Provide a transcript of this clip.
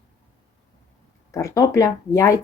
Картопля, яйця.